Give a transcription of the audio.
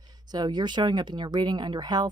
So you're showing up in your reading under health.